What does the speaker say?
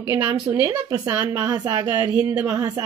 के नाम सुने ना, प्रशांत महासागर, हिंद महासागर।